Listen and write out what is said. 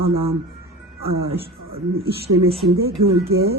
Alan işlemesinde gölge.